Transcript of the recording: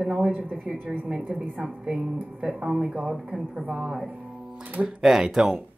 The knowledge of the future is meant to be something that only God can provide. É, então,